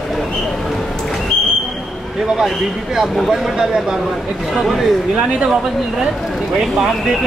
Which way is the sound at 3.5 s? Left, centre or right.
Centre.